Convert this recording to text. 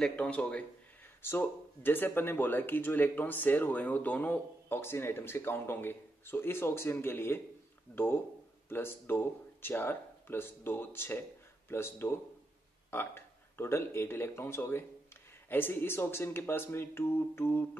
Electrons हो गए। सो जैसे अपन ने बोला कि जो इलेक्ट्रॉन शेयर हुए हैं वो दोनों ऑक्सीजन एटम्स के काउंट होंगे। सो इस ऑक्सीजन के लिए 2 + 2 4 + 2 6 + 2 8, टोटल 8 इलेक्ट्रॉन्स हो गए। ऐसे इस ऑक्सीजन के पास में 2 2 2।